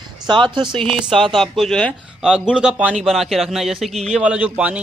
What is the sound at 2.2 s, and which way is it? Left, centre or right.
Speech, centre.